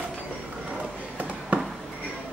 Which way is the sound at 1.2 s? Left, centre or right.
Right.